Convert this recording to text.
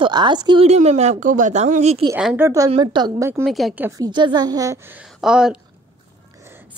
तो आज की वीडियो में मैं आपको बताऊंगी कि एंड्रॉयड 12 में टॉकबैक में क्या क्या फीचर्स आए हैं और।